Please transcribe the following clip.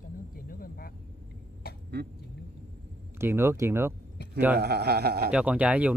Chiên nước, chiên nước. Cho con trai vô.